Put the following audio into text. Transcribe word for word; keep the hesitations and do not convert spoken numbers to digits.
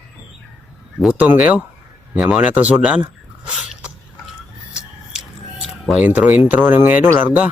Gutom kayo. Nya mao na itong sudan. Wa intro intro ni mga idol, larga.